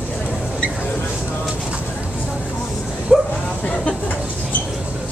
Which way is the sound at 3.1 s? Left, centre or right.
Centre.